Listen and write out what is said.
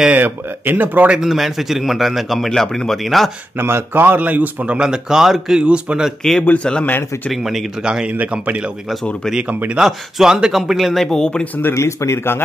என்ன ப்ராடக்ட் வந்து மேனுஃபேக்சரிங் பண்ணுறாங்க அந்த கம்பெனியில் அப்படின்னு பார்த்தீங்கன்னா, நம்ம கார்லாம் யூஸ் பண்ணுறோம்ல, அந்த காருக்கு யூஸ் பண்ணுற கேபிள்ஸ் எல்லாம் மேனுஃபேக்சரிங் பண்ணிக்கிட்டு இருக்காங்க இந்த கம்பெனியில், ஓகேங்களா? ஸோ ஒரு பெரிய கம்பெனி தான். ஸோ அந்த கம்பெனில தான் இப்போ ஓப்பனிங்ஸ் வந்து ரிலீஸ் பண்ணியிருக்காங்க.